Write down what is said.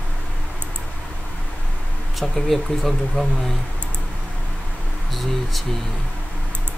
Cho cái việc Q0.0 này duy trì.